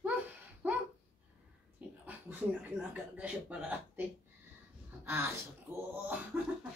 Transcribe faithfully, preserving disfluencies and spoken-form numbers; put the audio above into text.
Hmm? Hmm? Gusto niya kinakarga siya parati. Ang aso ko.